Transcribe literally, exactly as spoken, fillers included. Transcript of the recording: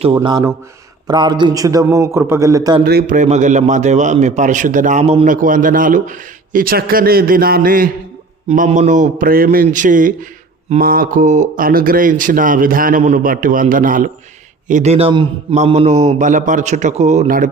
ఉన్నాను. ప్రార్థించుదము. కృపగల తండ్రి, ప్రేమగల మా దేవ, మీ పరిశుద్ధ నామమునకు వందనాలు. ఈ చక్కని దినాన్ని మమ్మను ప్రేమించి మాకు అనుగ్రహించిన విధానమును బట్టి వందనాలు. ఈ దినం మమ్మను బలపరచుటకు నడిపి.